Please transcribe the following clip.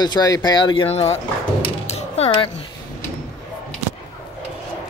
It's ready to pay out again or not. All right.